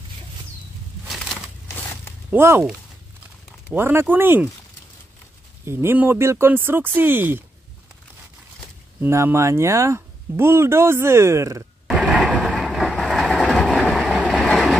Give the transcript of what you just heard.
Wow, warna kuning. Ini mobil konstruksi. Namanya bulldozer.